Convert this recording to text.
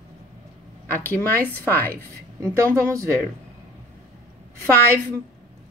Aqui mais 5. Então, vamos ver. 5.